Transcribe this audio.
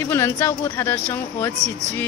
不能照顾他的生活起居。